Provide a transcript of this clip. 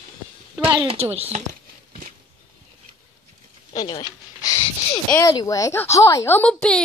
I'd rather do it here. Anyway, hi, I'm a bear.